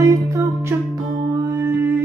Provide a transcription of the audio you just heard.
Tóc cho tôi.